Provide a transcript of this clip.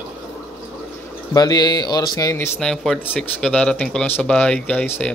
Bali, oras ngayon is 9:46. Kadarating ko lang sa bahay, guys. Ayan.